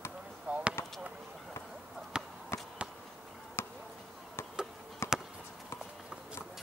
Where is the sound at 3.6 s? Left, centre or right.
Left.